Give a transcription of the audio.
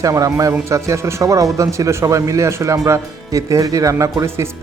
আমার আম্মা এবং চাচি, আসলে সবার অবদান ছিল, সবাই মিলে আসলে আমরা এই তেহারিটি রান্না করেছি।